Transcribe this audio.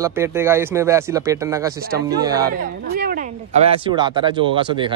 लपेटेगा इसमें, वैसी लपेटने का सिस्टम नहीं है यार। अब ऐसी उड़ाता रहा, जो होगा सो देखा।